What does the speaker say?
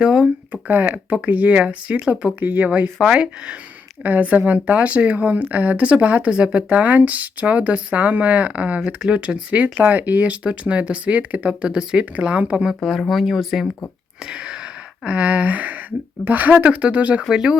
Поки є світло, поки є Wi-Fi, завантажу його. Дуже багато запитань щодо саме відключень світла і штучної досвідки, тобто досвідки лампами пеларгонії узимку. Багато хто дуже хвилюється.